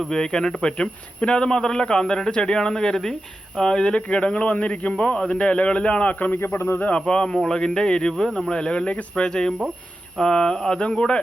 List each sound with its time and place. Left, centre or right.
0.1 s a man's voice: centre; by 6.4 s left
6.4 s a man's voice: left
7.0 s a man's voice: centre